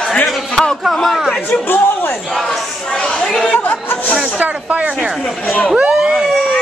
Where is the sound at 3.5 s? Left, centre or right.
Left.